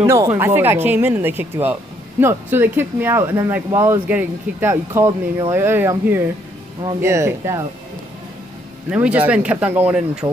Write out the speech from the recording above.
No, I think I came in and they kicked you out. No, so they kicked me out, and then like while I was getting kicked out, you called me and you're like, "Hey, I'm here." Well, I'm getting kicked out. And then we just been kept on going in and trolling.